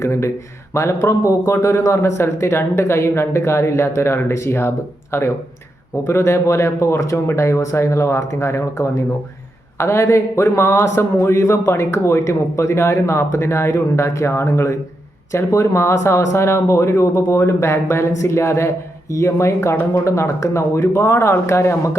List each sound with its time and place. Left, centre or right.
0.0 s speech: left
2.0 s speech: left
19.9 s speech: left